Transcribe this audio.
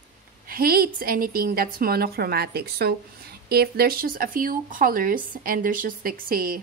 Hates anything that's monochromatic. So if there's just a few colors and there's just like, say,